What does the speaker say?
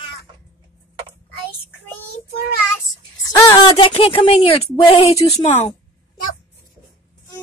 Ice cream for us. That can't come in here. It's way too small. Nope.